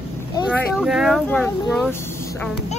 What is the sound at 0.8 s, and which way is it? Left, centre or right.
Speech, centre.